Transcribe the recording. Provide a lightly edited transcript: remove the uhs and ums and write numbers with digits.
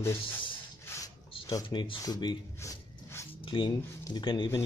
This stuff needs to be clean. You can even